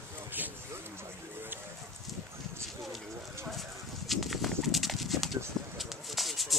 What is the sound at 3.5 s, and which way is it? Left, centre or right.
Horse, centre.